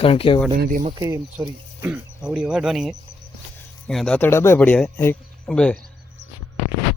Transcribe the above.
કારણ કે વાઢવાની હતી મકઈ, સોરી, આવડી વાઢવાની છે. અહીંયા દાંતરડા બે પડ્યા, એક બે.